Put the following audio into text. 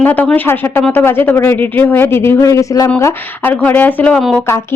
তখন 7:30 মতো বাজে। তারপর রেডি টেডি হয়ে দিদির ঘরে গেছিলাম গা। আর ঘরে আসছিল আমগো কাকি।